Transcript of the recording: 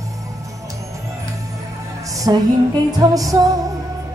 谁愿记沧桑？